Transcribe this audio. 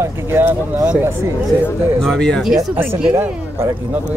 Que quedaba con una banda así. No había. ¿Y eso para qué? Acelerar para que no tuviera.